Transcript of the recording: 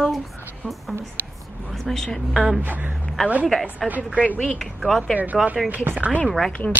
Oh, almost lost my shit. I love you guys. I hope you have a great week. Go out there and kick some. I am wrecking.